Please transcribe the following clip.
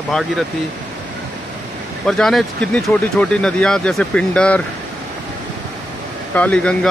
भागीरथी, और जाने कितनी छोटी छोटी नदियाँ जैसे पिंडर, कालीगंगा।